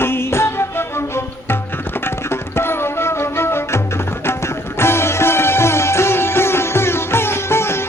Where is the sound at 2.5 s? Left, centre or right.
Left.